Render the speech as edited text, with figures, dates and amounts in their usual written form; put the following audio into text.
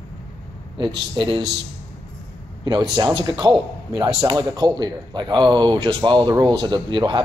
It is, you know, it sounds like a cult. I mean, I sound like a cult leader. Like, oh, just follow the rules and it'll happen.